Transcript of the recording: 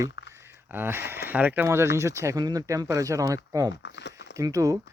আরেকটা মজার জিনিস হচ্ছে এখন কিন্তু টেম্পারেচার অনেক কম, কিন্তু।